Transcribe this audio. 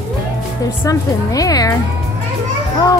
There's something there. Oh,